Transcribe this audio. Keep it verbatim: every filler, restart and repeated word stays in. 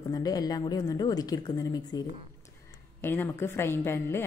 എല്ലാം കൂടി ഒന്നുണ്ട് ഒതുക്കിയെടുക്കുന്നുണ്ട് മിക്സിയിൽ. ഇനി നമുക്ക് ഫ്രൈയിങ് പാനിൽ.